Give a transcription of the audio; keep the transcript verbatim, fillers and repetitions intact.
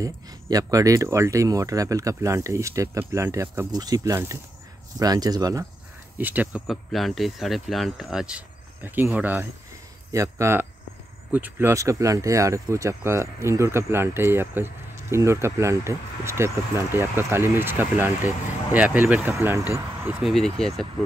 ये आपका red all time water apple का प्लांट है। इस टाइप का प्लांट है, आपका बूसी प्लांट है, ब्रांचेस वाला। इस टाइप का आपका प्लांट है। सारे प्लांट आज पैकिंग हो रहा है। ये आपका कुछ फ्लावर्स का प्लांट है और कुछ आपका इंडोर का प्लांट है। ये आपका इंडोर का प्लांट है, इस टाइप का प्लांट है। आपका काली मिर्च का प्लांट है, ये एप्पल बेड का प्लांट है। इसमें भी देखिए ऐसा।